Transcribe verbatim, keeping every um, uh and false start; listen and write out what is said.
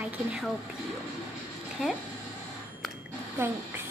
I can help you. Okay? Thanks.